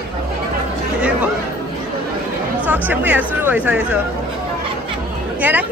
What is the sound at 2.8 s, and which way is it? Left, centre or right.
Speech, centre.